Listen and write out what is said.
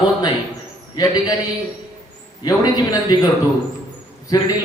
होत नाही. या ठिकाणी एवढीच विनंती करतो, शिर्डी.